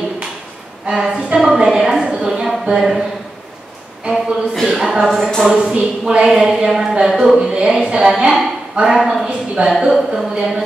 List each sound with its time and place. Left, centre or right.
0.8 s a woman's voice: centre
2.8 s a woman's voice: centre
4.1 s a woman's voice: centre
5.6 s a woman's voice: centre